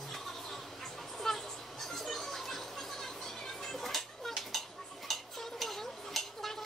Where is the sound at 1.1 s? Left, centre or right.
Centre.